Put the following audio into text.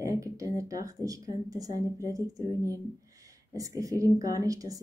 Denn er dachte, ich könnte seine Predigt ruinieren. Es gefiel ihm gar nicht, dass